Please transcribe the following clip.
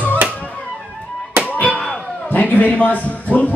Thank you very much. Full.